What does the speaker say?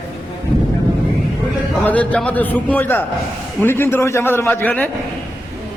আমাদের জামাতের সুখময়দা উনি কিন্তু রয়েছে আমাদের মাঝখানে।